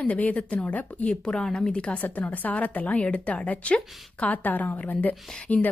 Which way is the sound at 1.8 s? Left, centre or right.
Left.